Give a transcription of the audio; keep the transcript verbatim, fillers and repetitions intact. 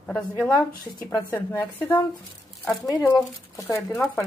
Развела шестипроцентный оксидант, отмерила, какая длина фольги.